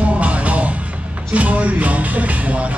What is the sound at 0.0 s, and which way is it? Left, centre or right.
Music, right.